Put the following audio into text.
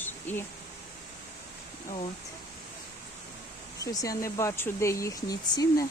І от. Щось я не бачу, де їхні ціни.